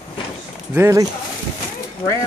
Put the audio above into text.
Really?